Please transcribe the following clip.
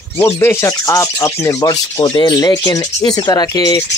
वो बेशक आप अपने बर्ड्स को दें, लेकिन इस तरह के।